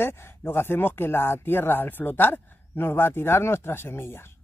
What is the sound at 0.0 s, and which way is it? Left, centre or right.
Speech, left.